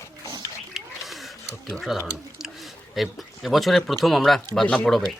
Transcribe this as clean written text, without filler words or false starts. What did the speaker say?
সত্যি অসাধারণ। এই এবছরের প্রথম আমরা বাদনা পরবে।